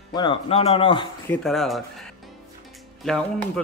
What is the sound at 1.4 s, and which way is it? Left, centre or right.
Speech, centre.